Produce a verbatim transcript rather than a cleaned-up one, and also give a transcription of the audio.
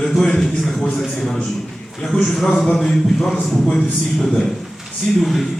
Території, на якій знаходяться ці гаражі. Я хочу зразу дати відповідь вам, заспокоїти всіх людей. Всі люди, які